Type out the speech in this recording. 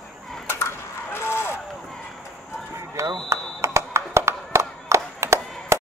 There you go.